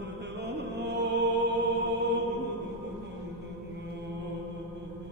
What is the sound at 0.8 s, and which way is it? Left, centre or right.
Music, right.